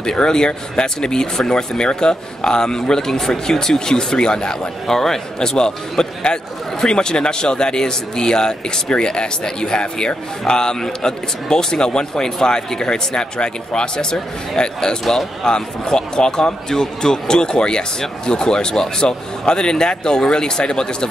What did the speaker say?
Bit earlier. That's going to be for North America. We're looking for Q2, Q3 on that one. All right. As well. But pretty much in a nutshell, that is the Xperia S that you have here. It's boasting a 1.5 gigahertz Snapdragon processor as well, from Qualcomm. Dual core. Dual core, yes. Yep. Dual core as well. So other than that, though, we're really excited about this device.